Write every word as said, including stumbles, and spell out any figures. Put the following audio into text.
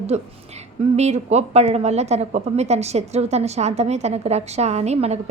మీరు కోప్పడడం వల్ల తన కోపమే తన శత్రువు, తన శాంతమే తనకు రక్ష అని మనకు.